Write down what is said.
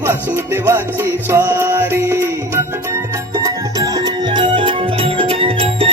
वासुदेवाची स्वारी.